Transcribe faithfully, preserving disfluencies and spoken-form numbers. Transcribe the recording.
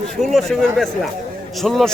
ষোলোশো করে বেচলাম। ষোলো।